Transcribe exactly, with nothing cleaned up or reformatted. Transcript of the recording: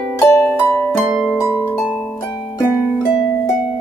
(no speech)